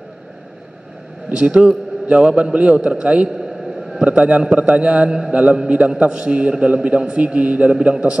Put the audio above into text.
Di situ jawaban beliau terkait pertanyaan-pertanyaan dalam bidang tafsir, dalam bidang fikih, dalam bidang tasawuf.